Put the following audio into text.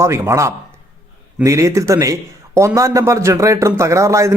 സ്വാഭാവികമാണ്. നിലയത്തിൽ തന്നെ ഒന്നാം നമ്പർ ജനറേറ്ററും തകരാറിലായതിനെ.